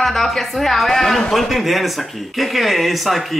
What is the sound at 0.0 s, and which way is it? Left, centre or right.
A woman's voice, centre.